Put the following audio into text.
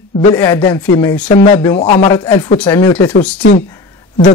بالإعدام فيما يسمى بمؤامرة 1963.